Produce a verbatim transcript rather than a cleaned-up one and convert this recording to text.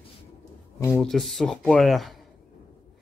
Вот из сухпая.